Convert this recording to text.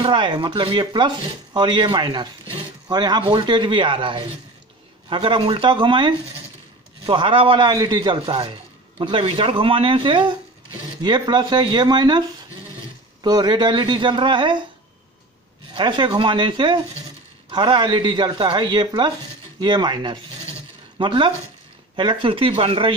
रहा है, मतलब ये प्लस और ये माइनस, और यहाँ वोल्टेज भी आ रहा है। अगर हम उल्टा घुमाएं तो हरा वाला एलईडी जलता है, मतलब इधर घुमाने से ये प्लस है ये माइनस, तो रेड एलईडी जल रहा है। ऐसे घुमाने से हरा एलईडी जलता है, ये प्लस ये माइनस, मतलब इलेक्ट्रिसिटी बन रही।